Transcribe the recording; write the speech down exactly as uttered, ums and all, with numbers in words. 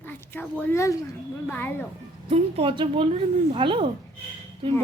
আচ্ছা বললো না, আমি ভালো। তুমি পচা বলবে না, তুমি ভালো। তুমি।